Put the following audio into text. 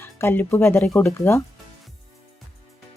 കല്ലുപ്പ് വെതറി കൊടുക്കുക.